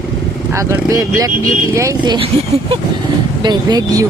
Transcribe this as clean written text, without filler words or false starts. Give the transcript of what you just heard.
આગળ બે black beauty જાય છે, બે ભેગ્યું.